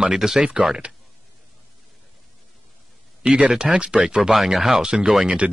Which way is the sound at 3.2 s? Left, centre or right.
Right.